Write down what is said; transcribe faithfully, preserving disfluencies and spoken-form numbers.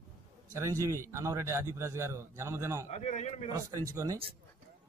చిరంజీవి అన్నంరెడ్డి అదీప్ రాజు గారు జన్మదినం పురస్కరించుకొని.